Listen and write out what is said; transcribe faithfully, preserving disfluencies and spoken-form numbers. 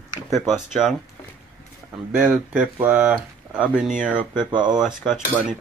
Pepper strong. And bell pepper, habanero pepper, our Scotch bonnet.